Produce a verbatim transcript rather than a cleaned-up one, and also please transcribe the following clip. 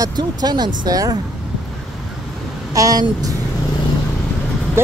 Two tenants there, and.